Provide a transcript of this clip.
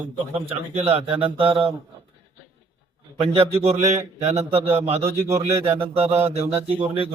उपक्रम चालू केला. त्यानंतर पंजाबजी गोरले, त्यानंतर माधवजी गोरले, त्यानंतर देवनाथजी गोरले.